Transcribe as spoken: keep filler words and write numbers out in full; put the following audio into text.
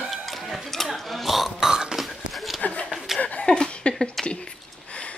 You're deep.